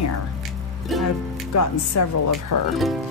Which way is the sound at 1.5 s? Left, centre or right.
Left.